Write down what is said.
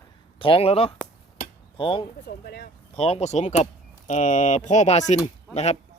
ท้องแล้วเนาะ ท้อง ผสมไปแล้ว ท้องผสมกับ พ่อบาซินนะครับ